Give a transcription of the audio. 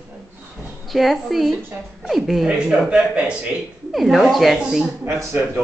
Jessie. Hi, baby. He's not that Bessie. Hello, Jessie. That's the.